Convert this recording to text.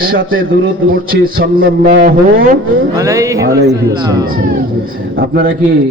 একসাথে দুরূদ পড়ছি সাল্লাল্লাহু আলাইহি ওয়াসাল্লাম। আপনারা কি